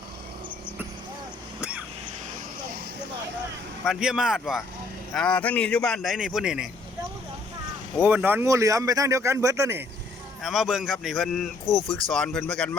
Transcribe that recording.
บ้านเพียมาศว่ะ ทั้งนี้อยู่บ้านไหนนี่ผู้นี่นี่ โอ้บ้านดอนงูเหลือมไปทางเดียวกันเบิดแล้วนี่ มาเบิ่งครับนี่เพิ่นครูฝึกสอนเพิ่นพากัน